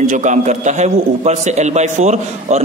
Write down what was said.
जो काम करता है वो ऊपर से L/4 और